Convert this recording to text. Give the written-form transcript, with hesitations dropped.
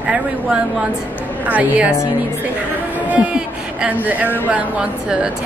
Everyone wants, yes, you need to say hi, and everyone wants to.